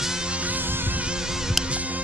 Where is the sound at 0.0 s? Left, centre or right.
Centre.